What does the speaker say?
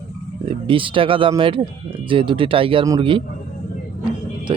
20 টাকা দামের যে দুটি টাইগার মুরগি, তো।